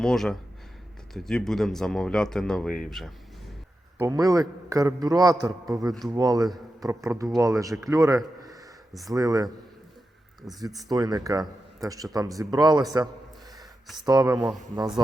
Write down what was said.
Може, то тоді будемо замовляти новий вже. Помили карбюратор, повидували, продували жикльори, злили з відстойника те, що там зібралося. Ставимо назад.